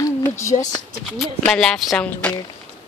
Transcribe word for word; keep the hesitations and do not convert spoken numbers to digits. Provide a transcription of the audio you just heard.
Majestic. My laugh sounds weird.